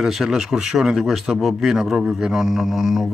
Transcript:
Se l'escursione di questa bobina proprio che non